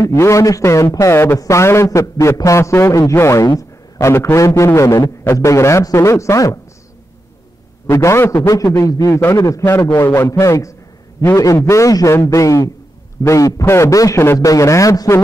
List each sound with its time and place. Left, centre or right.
0.0 s a man's voice: left
5.0 s a man's voice: left
5.4 s a man's voice: left
7.8 s a man's voice: left